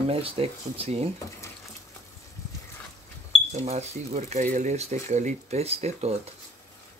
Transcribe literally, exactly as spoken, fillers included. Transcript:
Amestec puțin, să mă asigur că el este călit peste tot.